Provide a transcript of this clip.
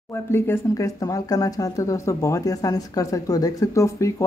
वो एप्लीकेशन का इस्तेमाल करना चाहते हो दोस्तों बहुत ही आसानी से कर सकते हो। देख सकते हो फ्री कॉल।